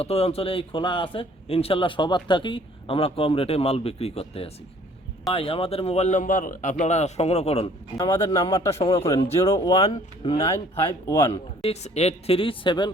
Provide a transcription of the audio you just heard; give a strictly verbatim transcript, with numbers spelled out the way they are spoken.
যত অঞ্চলে এই খোলা আছে, ইনশাল্লাহ সবার থেকেই আমরা কম রেটে মাল বিক্রি করতে আছি। ভাই, আমাদের মোবাইল নাম্বার আপনারা সংগ্রহ করুন, আমাদের নাম্বারটা সংগ্রহ করেন zero one nine five one six eight three seven.